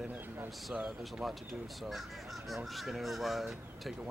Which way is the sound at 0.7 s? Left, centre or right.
Centre.